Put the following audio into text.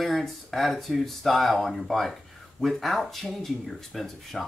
Clearance, attitude, style on your bike without changing your expensive shock.